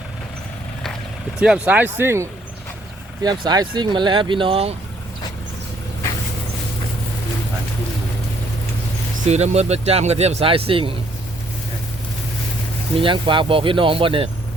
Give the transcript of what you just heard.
กระเทียมสายซิ่ง เทียมสายซิ่งมาแล้วพี่น้อง ซื้อนำเมิดประจำกระเทียมสายซิ่ง มีหยังฝากบอกพี่น้องบ่เนี่ย